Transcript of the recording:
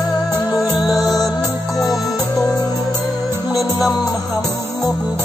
Nuôi lớn con tôi nên năm 21.